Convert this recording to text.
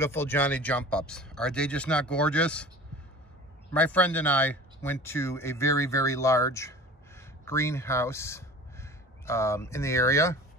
Beautiful Johnny Jumpups. Are they just not gorgeous? My friend and I went to a very, very large greenhouse in the area.